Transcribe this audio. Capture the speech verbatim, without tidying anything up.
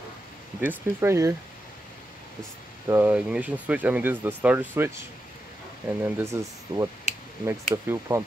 This piece right here is the ignition switch. I mean, this is the starter switch, and then this is what makes the fuel pump.